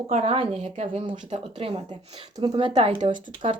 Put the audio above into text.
Покарання, яке ви можете отримати. Тому пам'ятайте, ось тут карта.